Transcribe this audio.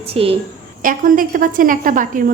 এখন দেখতে পাচ্ছেন একটা বাটির মধ্যে।